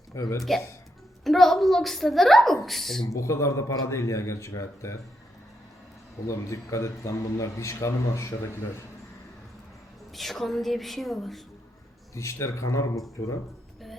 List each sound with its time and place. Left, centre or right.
0.2 s a man's voice: left
1.2 s a woman's voice: centre
3.1 s a man's voice: left
6.2 s a man's voice: left
10.2 s a woman's voice: centre
12.1 s a man's voice: left